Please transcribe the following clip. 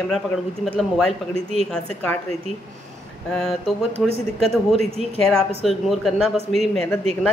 Camera पकड़ हुई थी, मतलब मोबाइल पकड़ी थी, एक हाथ से काट रही थी, तो वो थोड़ी सी दिक्कत हो रही थी। खैर आप इसको इग्नोर करना, बस मेरी मेहनत देखना।